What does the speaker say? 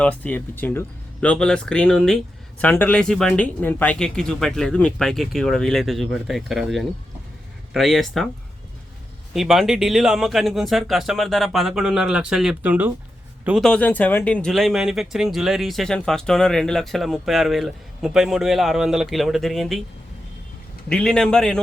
వస్తు చేయించిండు. లోపల స్క్రీన్ ఉంది. సెంట్రల్ ఏసీ బండి. నేను పైకి ఎక్కి చూపెట్టలేదు మీకు. పైకి ఎక్కి కూడా వీలైతే చూపెడతా, ఎక్కరాదు కానీ ట్రై చేస్తా. ఈ బండి ఢిల్లీలో అమ్మకానికి ఉంది సార్. కస్టమర్ ధర 11.5 లక్షలు చెప్తుండు. 2017 July manufacturing, July registration, first owner. 2,36,000, 33,600 kilometre తిరిగింది. ఢిల్లీ నెంబర్.